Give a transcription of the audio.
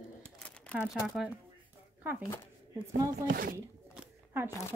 Hot chocolate, coffee. It smells like weed. Hot chocolate.